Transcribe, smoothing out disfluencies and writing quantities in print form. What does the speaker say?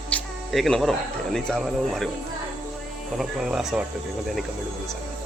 एक नंबर वाटते आणि चालवायला पण भारी वाटतं. कोणा कोणाला असं वाटतं ते मग त्यांनी कमेंट करून सांगा.